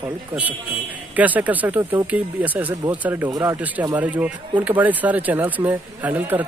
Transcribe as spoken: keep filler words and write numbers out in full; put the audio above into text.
Follow कर सकता हूँ। कैसे कर सकता हूँ? क्योंकि ऐसे ऐसे बहुत सारे डोगरा आर्टिस्ट हैं हमारे जो उनके बड़े सारे चैनल्स में हैंडल कर।